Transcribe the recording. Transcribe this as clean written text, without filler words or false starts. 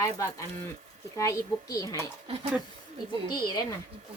ายบักอันสิขายอีบุกกี้ให้ อีบุกกี้ได้น่ะ